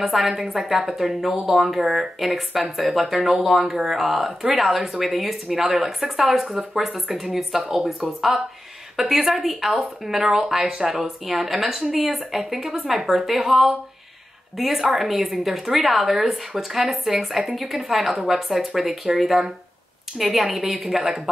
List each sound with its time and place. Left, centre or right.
0.0 s speech: centre
8.9 s a woman's voice: centre